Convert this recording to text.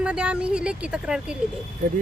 मध्ये आम्ही ही लेखी तक्रार केलेली आहे. कधी?